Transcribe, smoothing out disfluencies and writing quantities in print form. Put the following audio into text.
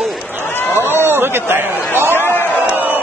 Oh, look at that. Oh.